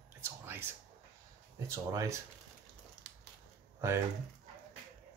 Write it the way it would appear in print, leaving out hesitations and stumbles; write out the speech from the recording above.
It's all right. It's all right.